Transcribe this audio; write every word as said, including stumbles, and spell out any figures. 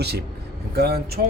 오십. 그러니까 총.